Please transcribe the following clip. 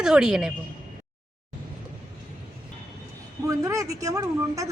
ধরিয়ে নেব। বন্ধুরা, এদিকে আমার উনুনটা।